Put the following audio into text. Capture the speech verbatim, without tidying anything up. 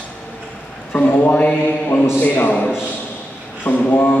From Hawaii, almost eight hours. From Guam,